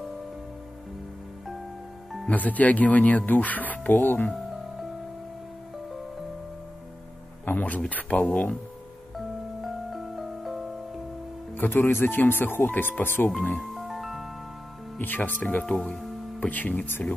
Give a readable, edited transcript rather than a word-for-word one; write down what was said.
На затягивание душ в полон, а может быть в полон, которые затем с охотой способны и часто готовы подчиниться любому.